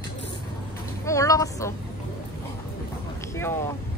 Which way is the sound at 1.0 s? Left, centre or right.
Centre.